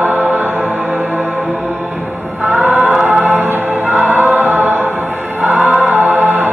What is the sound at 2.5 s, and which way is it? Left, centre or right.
Music, right.